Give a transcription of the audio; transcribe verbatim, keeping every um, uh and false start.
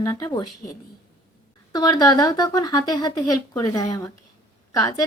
রান্নাটা বসিয়ে দিই। তোমার দাদাও তখন হাতে হাতে হেল্প করে দেয় আমাকে। কাজের।